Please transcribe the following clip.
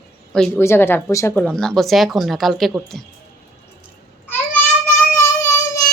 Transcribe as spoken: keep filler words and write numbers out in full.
ওই ওই জায়গাটা আর পরিষ্কার করলাম না, বলছে এখন না কালকে করতে।